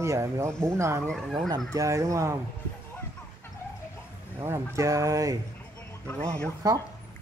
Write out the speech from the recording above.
Giờ em gấu bú no, em gấu nằm chơi đúng không? Gấu nằm chơi, em gấu không có khóc.